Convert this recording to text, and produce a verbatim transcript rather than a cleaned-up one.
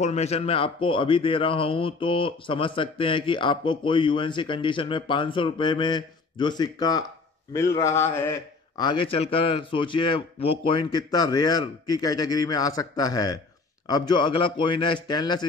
Information मैं आपको अभी दे रहा हूं, तो समझ सकते हैं कि आपको कोई यूएनसी कंडीशन में पाँच सौ रुपये में जो सिक्का मिल रहा है, आगे चलकर सोचिए वो कॉइन कितना रेयर की कैटेगरी में आ सकता है। अब जो अगला कॉइन है स्टेनलेस।